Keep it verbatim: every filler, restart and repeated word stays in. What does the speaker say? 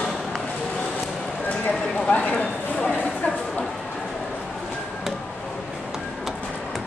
何がやってるか分からへん。